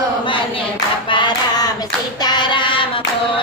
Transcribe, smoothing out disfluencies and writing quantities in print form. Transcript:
મને બાપા રામ સીતારામ.